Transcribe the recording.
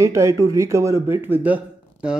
Try to recover a bit with the